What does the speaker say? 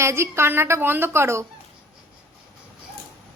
Magic কান্নাটা বন্ধ করো।